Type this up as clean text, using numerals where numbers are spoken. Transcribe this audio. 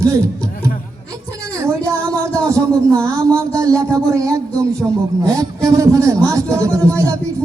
আচ্ছা না না। ওইটা আমার দেওয়া সম্ভব না, আমার দা লেখাপড়া একদমই সম্ভব না। একেবারে ফাটাই। মাস্টার আমার মাইরা পিঠ।